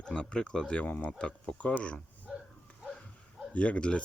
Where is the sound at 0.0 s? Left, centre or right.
Centre.